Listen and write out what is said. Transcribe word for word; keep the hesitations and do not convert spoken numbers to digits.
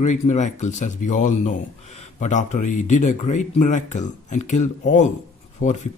Great miracles, as we all know. But after he did a great miracle and killed all four hundred fifty.